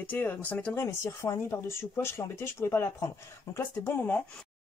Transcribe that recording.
Bon, ça m'étonnerait, mais s'ils refont un nid par-dessus ou quoi, je serais embêtée, je pourrais pas la prendre. Donc là, c'était bon moment.